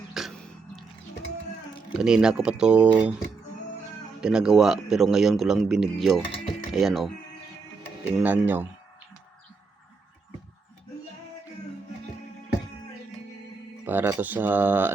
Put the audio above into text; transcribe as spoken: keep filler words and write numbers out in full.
Kanina ko pa to pinagawa pero ngayon ko lang binidyo. Ayan oh. Tingnan nyo. Para to sa